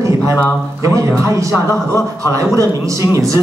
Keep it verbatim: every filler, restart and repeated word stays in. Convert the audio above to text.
可以拍吗？可以拍一下，那很多好莱坞的明星，你知。